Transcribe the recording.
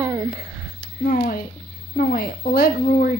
No, wait. No, wait. Let Rory.